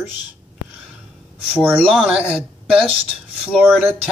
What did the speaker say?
For Lana at Best Florida.